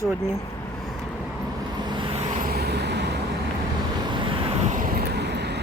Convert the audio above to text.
Жодні.